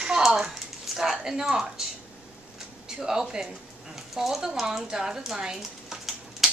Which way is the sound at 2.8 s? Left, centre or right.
Centre.